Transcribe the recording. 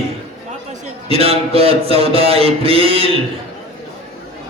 दिनांक 14 एप्रिल.